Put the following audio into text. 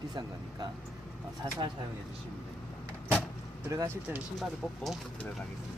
비싼 거니까 살살 사용해 주시면 됩니다. 들어가실 때는 신발을 벗고 들어가겠습니다.